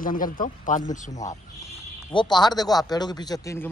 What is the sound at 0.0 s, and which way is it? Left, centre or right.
Speech, left.